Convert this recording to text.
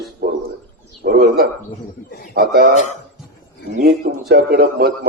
बरोबर आहे, बरोबर ना? आता मी तुमच्याकडं मत.